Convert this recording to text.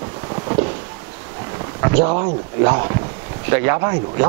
やばいの、やばい。やばいの、や。